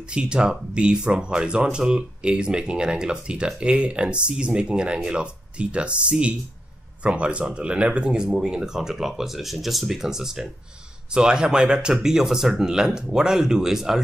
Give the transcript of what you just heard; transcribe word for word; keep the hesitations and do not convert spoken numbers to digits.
Theta B from horizontal, A is making an angle of theta A, and C is making an angle of theta C from horizontal, and everything is moving in the counterclockwise direction, just to be consistent. So I have my vector B of a certain length. What I'll do is I'll